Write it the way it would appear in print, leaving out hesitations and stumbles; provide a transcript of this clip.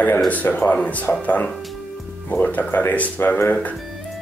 Legelőször 36-an voltak a résztvevők.